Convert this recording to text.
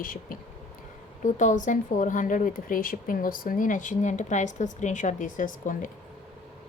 Shipping. 2400 with free shipping వస్తుంది. నచ్చింది అంటే ప్రైస్తో స్క్రీన్ షాట్ తీసేసుకోండి.